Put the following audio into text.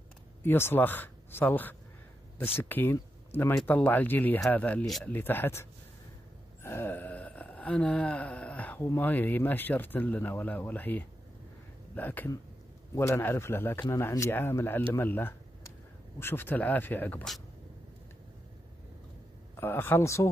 يصلخ صلخ بالسكين لما يطلع الجلي هذا اللي تحت. أنا هو ما هي ما شجرت لنا ولا هي، لكن ولا نعرف له، لكن أنا عندي عامل علم له وشفت العافية عقبه. أخلصه.